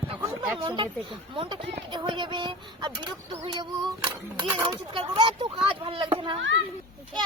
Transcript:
তখন মনটা খিটখিটে হয়ে যাবে আর বিরক্ত হয়ে যাবো, দিয়ে যখন চিৎকার করবো, এত কাজ ভালো লাগছে না।